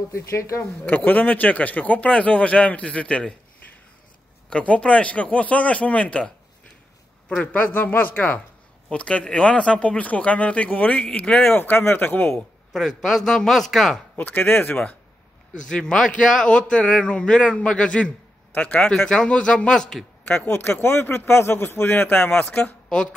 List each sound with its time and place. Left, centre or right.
0.1 s speech: left
0.8 s speech: left
4.5 s speech: left
7.5 s speech: left
8.9 s speech: left
11.5 s speech: left
12.3 s a man's voice: centre
14.1 s speech: left
15.7 s a man's voice: centre
20.4 s a man's voice: left